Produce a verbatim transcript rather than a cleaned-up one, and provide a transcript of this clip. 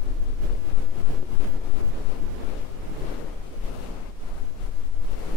(no speech)